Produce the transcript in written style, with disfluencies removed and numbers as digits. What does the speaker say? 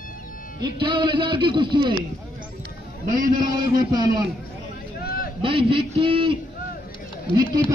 51,000 की कुश्ती है भाई। इधर आओ एक बार पहलवान भाई विक्की। विक्की।